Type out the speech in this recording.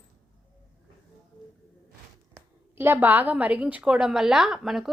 ఇలా బాగా మరిగించుకోవడం వల్ల మనకు